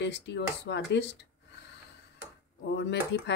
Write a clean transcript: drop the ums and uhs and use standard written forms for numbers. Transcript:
Tasty और स्वादिष्ट। और मेथी।